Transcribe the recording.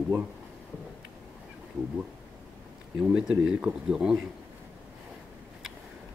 Bois, surtout au bois. Et on mettait les écorces d'orange.